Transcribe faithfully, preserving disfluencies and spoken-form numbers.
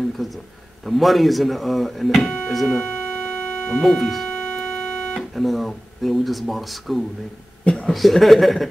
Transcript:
Because the, the money is in the uh in the, is in the, the movies. And um yeah, we just bought a school, nigga.